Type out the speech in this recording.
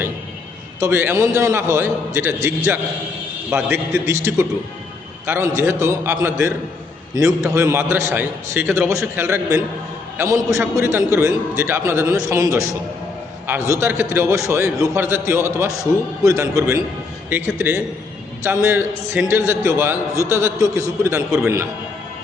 তবে এমন যেন না হয় যেটা জিগজাগ বা দেখতে দৃষ্টিকটু, কারণ যেহেতু আপনাদের নিয়োগটা হবে মাদ্রাসায়, সেই ক্ষেত্রে অবশ্যই খেয়াল রাখবেন এমন পোশাক পরিধান করবেন যেটা আপনাদের জন্য সামঞ্জস্য। আর জুতার ক্ষেত্রে অবশ্যই লোফার জাতীয় অথবা শু পরিধান করবেন। এক্ষেত্রে চামের স্যান্ডেল জাতীয় বা জুতা জাতীয় কিছু পরিধান করবেন না।